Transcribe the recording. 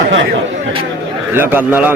എല്ലാ കന്നുകളാണ്.